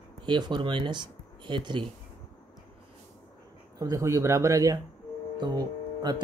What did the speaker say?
A4 minus A3। अब देखो ये बराबर आ गया, तो आता।